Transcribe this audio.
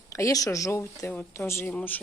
А є що жовте, от теж йому щось.